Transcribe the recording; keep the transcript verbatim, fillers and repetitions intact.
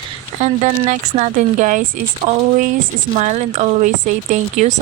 And then next natin guys is always smile and always say thank you.